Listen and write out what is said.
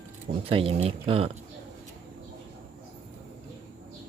ผมใส่อย่างนี้ก็